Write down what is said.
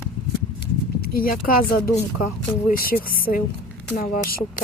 Яка задумка у вищих сил на вашу